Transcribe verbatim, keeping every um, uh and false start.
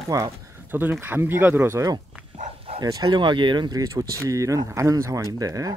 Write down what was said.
저도 좀 감기가 들어서요. 예, 촬영하기에는 그렇게 좋지는 않은 상황인데.